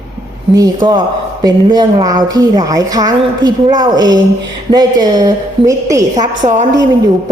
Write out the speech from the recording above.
นี่ก็เป็นเรื่องราวที่หลายครั้งที่ผู้เล่าเองได้เจอมิติซับซ้อนที่มันอยู่